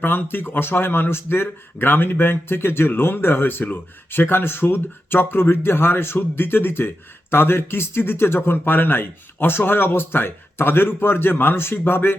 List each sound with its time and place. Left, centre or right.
0.0 s a man's voice: left